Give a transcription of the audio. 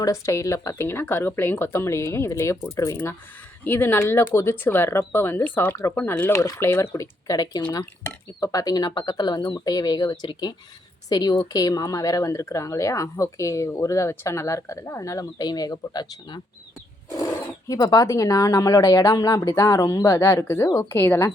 என்னோடய ஸ்டைலில் பார்த்தீங்கன்னா கருவேப்பிலையும் கொத்தமல்லியையும் இதிலேயே போட்டுருவேங்க. இது நல்லா கொதித்து வர்றப்போ வந்து சாப்பிட்றப்போ நல்ல ஒரு ஃப்ளேவர் கிடைக்குங்க. இப்போ பார்த்தீங்கன்னா பக்கத்தில் வந்து முட்டையை வேக வச்சுருக்கேன். சரி ஓகே, மாமா வேறு வந்திருக்குறாங்க இல்லையா, ஓகே ஒரு இதாக வச்சா நல்லா இருக்காதுல்ல, அதனால் முட்டையும் வேக போட்டாச்சுங்க. இப்போ பார்த்தீங்கன்னா நம்மளோட இடம்லாம் அப்படி தான் ரொம்ப இதாக இருக்குது. ஓகே, இதெல்லாம்.